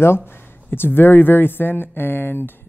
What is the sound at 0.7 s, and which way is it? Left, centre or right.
Speech, left.